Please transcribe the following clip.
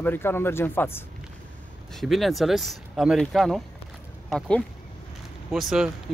Americanul merge în față. Și bineînțeles, americanul acum o să